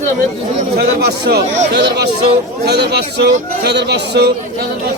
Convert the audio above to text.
6500, 6500, 6500, 6500, 6500।